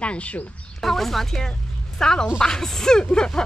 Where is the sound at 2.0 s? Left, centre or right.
Left.